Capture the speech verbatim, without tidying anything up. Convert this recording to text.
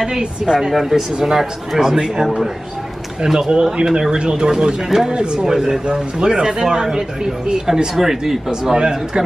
And then this is an exquisite On the door. And the whole, even the original door goes, Yeah, yeah, it's all goes with it. So look at how far out that goes. And it's very deep as well. Yeah. It can.